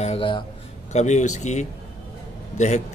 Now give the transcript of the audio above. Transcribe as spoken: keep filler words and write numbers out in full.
गया। कभी उसकी दहकती।